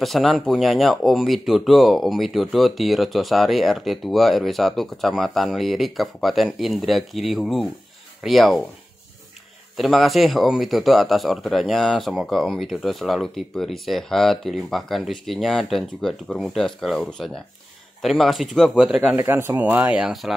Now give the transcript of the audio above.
Pesanan punyanya Om Widodo. Om Widodo di Rejosari RT 2 RW 1 Kecamatan Lirik, Kabupaten Indragiri Hulu, Riau. Terima kasih Om Widodo atas orderannya. Semoga Om Widodo selalu diberi sehat, dilimpahkan rezekinya, dan juga dipermudah segala urusannya. Terima kasih juga buat rekan-rekan semua yang selalu